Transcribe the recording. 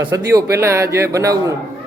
સદીઓ પહેલાં જે બનાવવું.